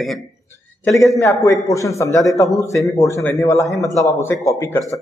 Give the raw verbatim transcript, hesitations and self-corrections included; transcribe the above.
हैं। चलिए गाइस, मैं आपको एक पोर्शन समझा देता हूँ, सेम ही पोर्शन रहने वाला है, मतलब आप उसे कॉपी कर सकते।